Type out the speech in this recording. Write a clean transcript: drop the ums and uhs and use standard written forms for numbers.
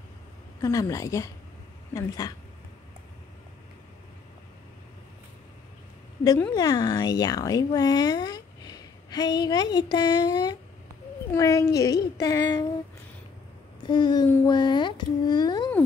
Con nằm lại chưa? Nằm sao? Đúng rồi, giỏi quá. Hay quá vậy ta. Ngoan dữ vậy ta. Thương quá, thương.